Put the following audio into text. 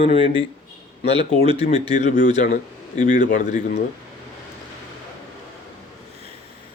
വേണ്ടി നല്ല quality material ഉപയോഗിച്ചാണ് ഈ വീട് പണിതിരിക്കുന്നത്.